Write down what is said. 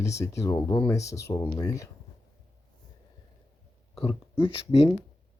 58 oldu. Neyse, sorun değil. 43.000.